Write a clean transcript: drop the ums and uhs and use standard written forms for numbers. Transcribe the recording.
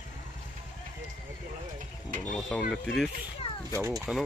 বনমা সাউন্ডের 30, যাবো ওখানেও।